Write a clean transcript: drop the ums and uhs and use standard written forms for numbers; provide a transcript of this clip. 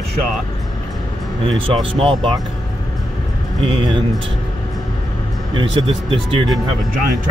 Shot, and he saw a small buck, and he said this deer didn't have a giant.